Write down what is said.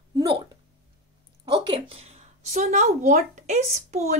node. Okay, so now what is